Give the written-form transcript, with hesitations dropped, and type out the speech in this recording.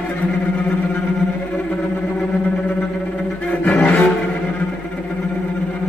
(no speech)